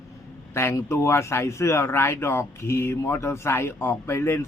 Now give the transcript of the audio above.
แต่งตัวใส่เสื้อลายดอกขี่มอเตอร์ไซค์ออกไปเล่น